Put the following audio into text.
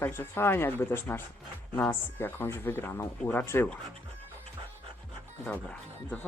Także fajnie, jakby też nas jakąś wygraną uraczyła. Dobra, 2.